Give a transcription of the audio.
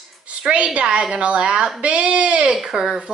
Straight diagonal out, big curved